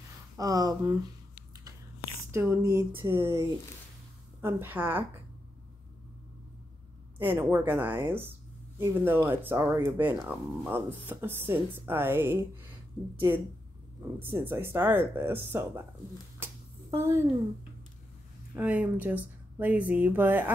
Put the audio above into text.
Still need to unpack and organize, even though it's already been a month since I started this, so that fun. I am just lazy, but